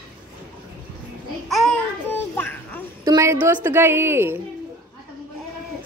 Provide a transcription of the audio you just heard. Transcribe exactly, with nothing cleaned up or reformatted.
तुम्हारी दोस्त गई।